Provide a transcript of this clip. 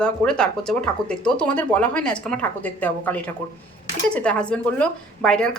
করে তারপর যাবো ঠাকুর দেখতে। ও তোমাদের বলা হয় না আজকে আমরা ঠাকুর দেখতে যাবো, কালী ঠাকুর, ঠিক আছে। তা হাজব্যান্ড বললো বাইরে আর।